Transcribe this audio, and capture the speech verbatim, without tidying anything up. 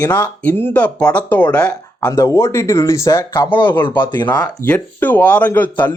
ஏன்னா இந்த படத்தோட அந்த ஓடிடி ரிலீஸை கமல் அவர்கள் பார்த்தீங்கன்னா எட்டு வாரங்கள் தள்ளி.